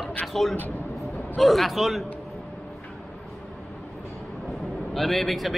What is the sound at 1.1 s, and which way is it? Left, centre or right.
Vehicle, left.